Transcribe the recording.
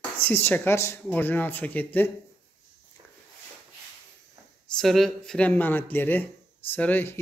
Sis çakar orijinal soketli. Sarı fren manetleri, sarı.